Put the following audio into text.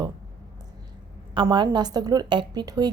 আমার নাস্তাগুলোর এক পিঠ হয়ে।